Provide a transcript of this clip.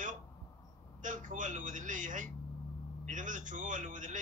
Dalka waa la wada leeyahay, ciidamada jooga waa la wada leeyahay.